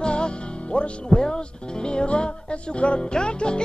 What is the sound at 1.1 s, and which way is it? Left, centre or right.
Speech, centre.